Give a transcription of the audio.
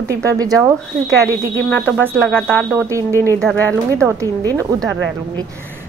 पे भी जाओ। कह रही थी कि मैं तो बस लगातार 2-3 दिन इधर रह लूँगी, 2-3 दिन उधर रह लूँगी।